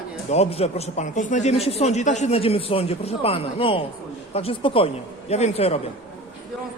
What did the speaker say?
Dobrze, proszę pana, to znajdziemy się w sądzie i tak się znajdziemy w sądzie, proszę pana. No, także spokojnie. Ja wiem, co ja robię. Biorąc